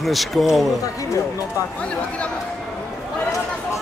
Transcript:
Na escola. Não está aqui, meu. Não está aqui.